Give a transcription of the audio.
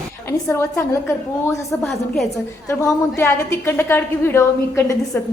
आणि सर्व चांगलं करपूस असं भाजून घ्यायचं. तर भाऊ म्हणते, अगं तिकडं काढ की व्हिडिओ, मी इकडं दिसत.